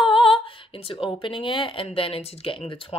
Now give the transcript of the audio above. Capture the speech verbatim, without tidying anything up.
into opening it and then into getting the twine.